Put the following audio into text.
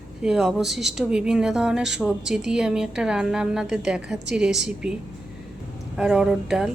এই অবশিষ্ট বিভিন্ন ধরনের সবজি দিয়ে আমি একটা রান্না আপনাদের দেখাচ্ছি রেসিপি। আর অড়হর ডাল।